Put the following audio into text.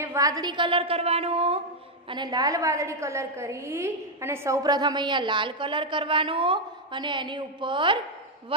વાદળી કલર કરવાનો અને લાલ વાદળી કલર કરી અને સૌપ્રથમ અહીંયા લાલ કલર કરવાનો અને એની ઉપર.